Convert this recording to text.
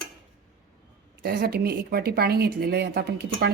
त्यासाठी मी एक वाटी पाणी घेतलेलं आहे. आता आपण किती पाणी